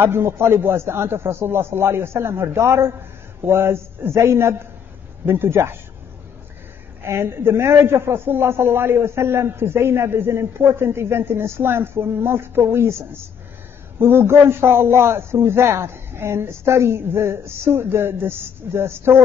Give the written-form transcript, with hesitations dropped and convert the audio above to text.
Abdul Muttalib was the aunt of Rasulullah sallallahu alaihi wasallam. Her daughter was Zainab bint Jahsh. And the marriage of Rasulullah sallallahu alaihi wasallam to Zainab is an important event in Islam for multiple reasons. We will go inshallah through that and study the story.